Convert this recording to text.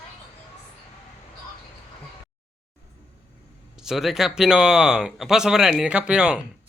สวัสดีครับพี่น้องอำเภอสวรรค์นี่นะครับพี่น้อง